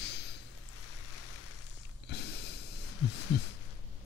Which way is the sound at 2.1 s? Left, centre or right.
Left.